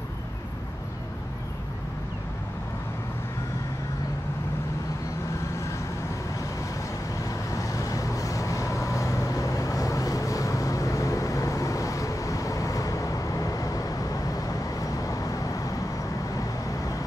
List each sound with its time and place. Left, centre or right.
7.5 s vehicle: left